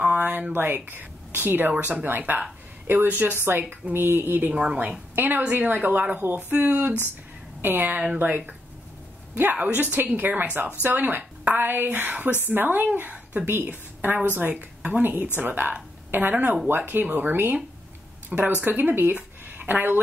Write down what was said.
on like keto or something like that. It was just like me eating normally. And I was eating like a lot of whole foods and like, yeah, I was just taking care of myself. So anyway, I was smelling the beef and I was like, I want to eat some of that. And I don't know what came over me, but I was cooking the beef and I